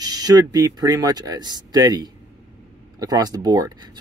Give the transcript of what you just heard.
Should be pretty much steady across the board.